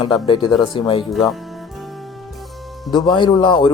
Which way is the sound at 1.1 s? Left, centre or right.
Centre.